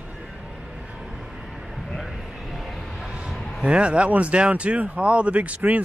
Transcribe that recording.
Yeah, that one's down too. All the big screens